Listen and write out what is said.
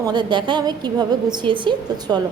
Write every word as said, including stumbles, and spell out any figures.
তোমাদের দেখাই আমি কিভাবে গুছিয়েছি। তো চলো।